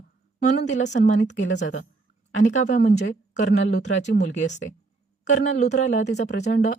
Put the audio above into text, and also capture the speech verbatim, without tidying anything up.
म्हणून तिला सन्मानित केलं जातं. आणि काव्या म्हणजे कर्नल लुथराची मुलगी असते. कर्नल लुथराला तिचा प्रचंड.